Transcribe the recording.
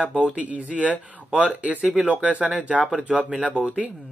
बहुत ही ईजी है और ऐसी भी लोकेशन है जहां पर जॉब मिलना बहुत ही।